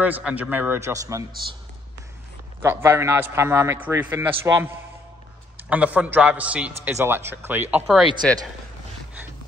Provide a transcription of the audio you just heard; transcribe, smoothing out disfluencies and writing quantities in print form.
And your mirror adjustments. Got very nice panoramic roof in this one. And the front driver's seat is electrically operated.